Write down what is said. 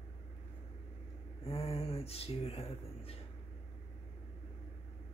And let's see what happens.